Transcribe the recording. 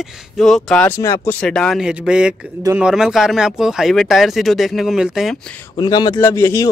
जो कार्स में आपको सेडान, हैचबैक, जो नॉर्मल कार में आपको हाईवे टायर से जो देखने को मिलते हैं, उनका मतलब यही।